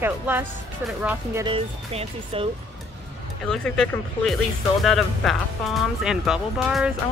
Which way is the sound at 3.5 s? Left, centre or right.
Centre.